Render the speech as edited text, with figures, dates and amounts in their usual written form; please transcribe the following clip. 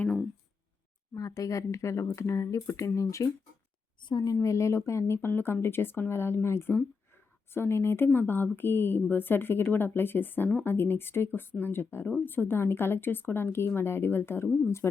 నేను మా అత్తయ్య గారింటికి వెళ్ళబోతున్నానండి పుట్టింటి నుంచి. సో నేను వెళ్ళేలోపే అన్ని పనులు కంప్లీట్ చేసుకొని వెళ్ళాలి మ్యాక్సిమం. సో నేనైతే మా బాబుకి బర్త్ సర్టిఫికేట్ కూడా అప్లై చేస్తాను. అది నెక్స్ట్ వీక్ వస్తుందని చెప్పారు. సో దాన్ని కలెక్ట్ చేసుకోవడానికి మా డాడీ వెళ్తారు మున్సిపల్.